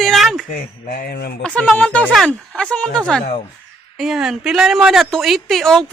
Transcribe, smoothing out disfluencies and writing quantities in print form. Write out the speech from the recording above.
Tinang. Okay, lain man. Asa mang 1,000? Asa 1,000? Ayan, pila ni mo da 280 og.